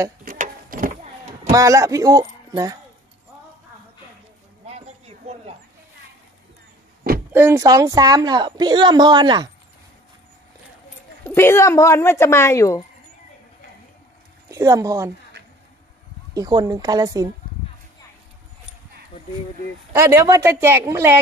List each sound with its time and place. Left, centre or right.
0.2 s a sound: right
1.5 s a woman's voice: centre
4.6 s a sound: right
7.3 s a woman's voice: centre
11.2 s speech: centre
14.5 s speech: centre
16.3 s a woman's voice: centre
19.9 s a woman's voice: centre